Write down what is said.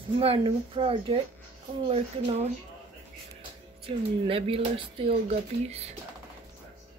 My new project I'm working on some Nebula Steel Guppies.